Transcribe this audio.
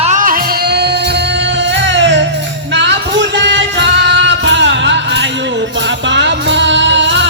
है ना भूले जाबा आयो बाबा।